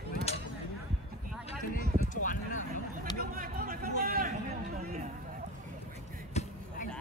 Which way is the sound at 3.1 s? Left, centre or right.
Right.